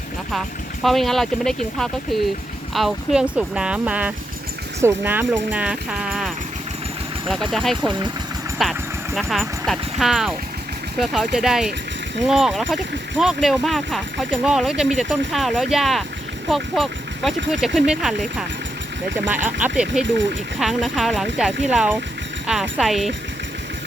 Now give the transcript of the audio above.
นะคะ เพราะไม่งั้นเราจะไม่ได้กินข้าวก็คือเอาเครื่องสูบน้ำมา สูบน้ำลงนาค่ะ เราก็จะให้คนตัดนะคะ ตัดข้าว เพื่อเขาจะได้งอกแล้วเขาจะงอกเร็วมากค่ะเขาจะงอกแล้วก็จะมีแต่ต้นข้าวแล้วหญ้าพวกวัชพืชจะขึ้นไม่ทันเลยค่ะเดี๋ยวจะมาอัปเดตให้ดูอีกครั้งนะคะ หลังจากที่เรา ใส่